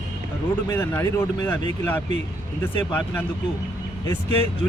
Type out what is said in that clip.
Road మీద, నడి road మీద వెహికల్ ఆపి ఇంతసేపు ఆపినందుకు ఎస్కే.